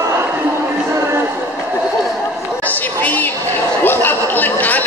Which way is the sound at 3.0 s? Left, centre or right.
Left.